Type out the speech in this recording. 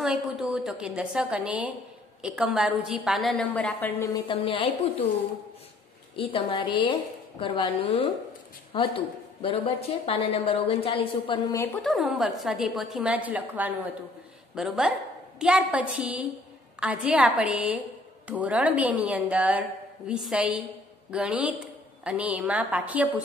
આપ્યું હતું? તો કે દશક અને એકમવાળું જે પાના નંબર આપણને મેં તમને આપ્યું હતું એ તમારે કરવાનું હતું, બરોબર છે? પાના નંબર 39 ઉપરનું મેં આપ્યું હતું ને હોમવર્ક, સ્વાધ્યાય પોથીમાં જ લખવાનું હતું, બરોબર? ત્યાર પછી આજે આપણે ધોરણ 2ની અંદર વિષય ગણિત અને એમાં પાઠ્યપુસ્તક.